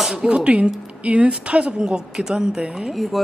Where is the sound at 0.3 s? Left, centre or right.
Right.